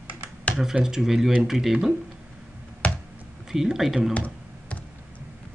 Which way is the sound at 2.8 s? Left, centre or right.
Left.